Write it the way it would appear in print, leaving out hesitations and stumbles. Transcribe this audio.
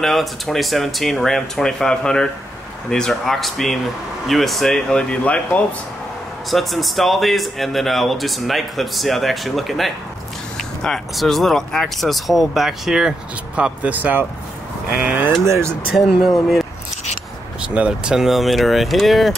No, it's a 2017 Ram 2500, and these are Auxbeam USA LED light bulbs. So let's install these, and then we'll do some night clips to see how they actually look at night. All right, so there's a little access hole back here. Just pop this out, and there's a 10 millimeter. There's another 10 millimeter right here.